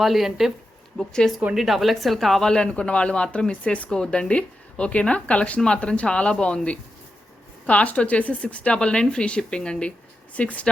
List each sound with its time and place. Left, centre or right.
0.0 s speech: centre
1.2 s a woman's voice: centre
1.5 s speech: centre
2.5 s a woman's voice: centre
3.8 s a woman's voice: centre
7.7 s a woman's voice: left